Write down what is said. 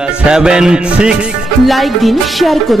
76। Like দিন, share করুন।